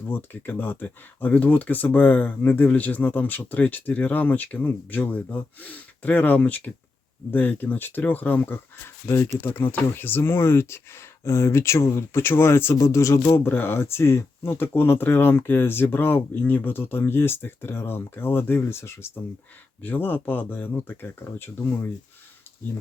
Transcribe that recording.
Відводки кидати. А відводки себе, не дивлячись на там, що 3-4 рамочки, ну, бджоли, да? 3 рамочки, деякі на 4 рамках, деякі так на трьох і зимують. Почувають себе дуже добре, а ці, ну, таку на три рамки зібрав, і нібито там є тих три рамки, але дивлюся, щось там бджола падає, ну таке, коротше, думаю, їм.